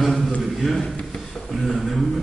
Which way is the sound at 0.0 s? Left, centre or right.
Centre.